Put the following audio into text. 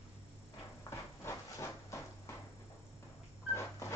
(no speech)